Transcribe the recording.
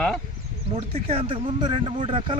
ముడతకి అంతకుముందు 2-3 రకాల.